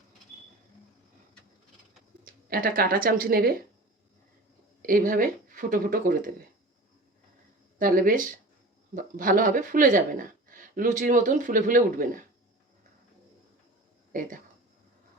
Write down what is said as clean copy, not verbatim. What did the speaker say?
একটা কাঁটা চামচি নেবে, এইভাবে ফুটো ফুটো করে দেবে, তাহলে বেশ ভালো হবে, ফুলে যাবে না, লুচির মতন ফুলে ফুলে উঠবে না। এই দেখো।